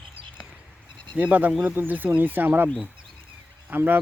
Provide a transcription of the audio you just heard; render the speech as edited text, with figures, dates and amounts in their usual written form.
যে বাদামগুলো তুলতেছি উনি হচ্ছে আমার আব্বু। আমরা।